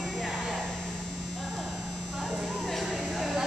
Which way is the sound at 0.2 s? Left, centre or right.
Centre.